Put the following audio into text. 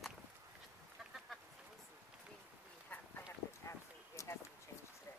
Listen, I have to absolutely, it has to be changed today.